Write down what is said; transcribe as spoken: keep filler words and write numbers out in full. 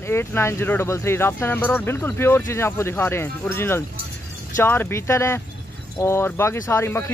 Eight nine zero double three राब्ता number. और बिल्कुल प्योर चीज़ें आपको दिखा रहे हैं, ओरिजिनल। चार बीतल हैं और बाकी सारी मक्खी।